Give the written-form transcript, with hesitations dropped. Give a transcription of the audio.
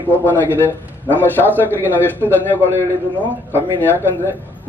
Open ಆಗಿದೆ. ನಮ್ಮ ಶಾಸಕರಿಗೆ ನಾವು ಎಷ್ಟು ಧನ್ಯವಾದಗಳು ಹೇಳಿದ್ರು ಕಮ್ಮಿನೇ. ಯಾಕಂದ್ರೆ.